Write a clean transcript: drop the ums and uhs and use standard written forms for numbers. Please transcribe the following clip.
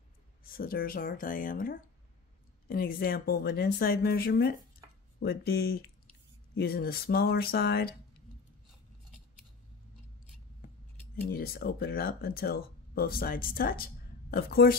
So there's our diameter. An example of an inside measurement would be using the smaller side, and you just open it up until both sides touch. Of course,